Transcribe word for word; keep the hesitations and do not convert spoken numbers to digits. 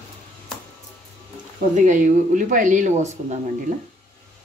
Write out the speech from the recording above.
కొద్దిగా ఉల్లిపాయ నీళ్ళు పోసుకుందామండి ఇలా.